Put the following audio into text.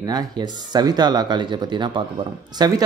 S, Savitha லா காலேஜை பற்றி தான் பார்க்க போகிறோம். சவிதா.